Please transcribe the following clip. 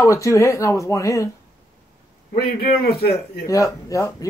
With two hands, not with one hand. What are you doing with that? Yep.